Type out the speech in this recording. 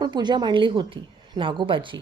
पूजा मांडली होती नागोबाची.